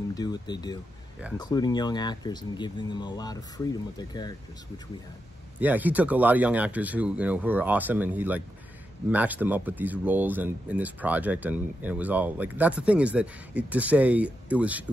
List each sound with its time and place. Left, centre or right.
0.1 s speech: centre
5.6 s speech: centre